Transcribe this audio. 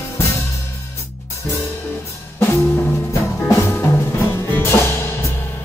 (no speech)